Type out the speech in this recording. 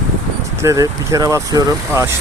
Kilitledi. Bir kere basıyorum. Açtı.